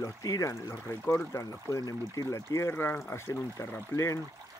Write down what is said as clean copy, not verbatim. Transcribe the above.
Los tiran, los recortan, los pueden embutir la tierra, hacer un terraplén.